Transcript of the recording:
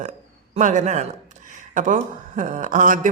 മകനാണ്. അപ്പോൾ ആദ്യം.